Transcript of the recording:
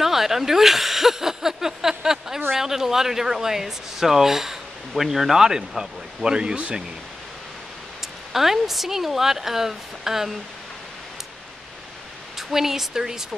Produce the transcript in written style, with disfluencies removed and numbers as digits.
Not. I'm around in a lot of different ways. So when you're not in public, what are you singing? I'm singing a lot of 20s, 30s,